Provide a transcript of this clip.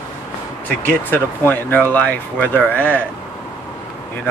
to get to the point in their life where they're at.